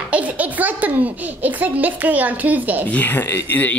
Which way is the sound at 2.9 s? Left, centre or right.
Left.